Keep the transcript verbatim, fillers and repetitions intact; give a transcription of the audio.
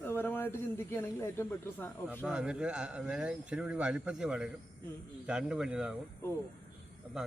പരമായിട്ട് ചിന്തിക്കുകയാണെങ്കിൽ ഏറ്റവും ബെറ്റർ. അപ്പോൾ എന്നിട്ട് അ- അങ്ങനെ ഇച്ചിരി കൂടി വലിപ്പത്തിൽ വളരും, തണ്ട് വലുതാകും. ഓ. അപ്പം.